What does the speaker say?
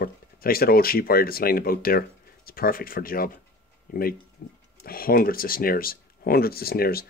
It's like that old sheep wire that's lying about there. It's perfect for the job. You make hundreds of snares, hundreds of snares.